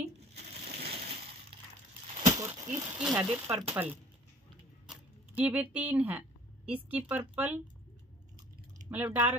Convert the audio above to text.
और इसकी है बे पर्पल। ये बे तीन है, इसकी पर्पल मतलब डार्क।